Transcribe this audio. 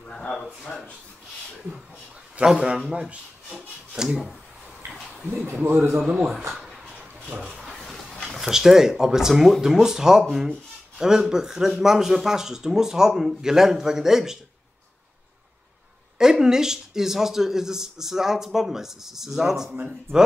טראכט אריין אינעם אייבערשטן. א ניגון. ניגון קען מעורר זיין די מח. כ'פארשטיי, אבער דו מוזט האבן, איך רעד ממש בפשטות, דו מוזט האבן געלערנט וועגן די אייבערשטער. אויב נישט איז האסטו איז עס ס'איז אלץ באבע מעשיות, ס'איז אלץ. וואס?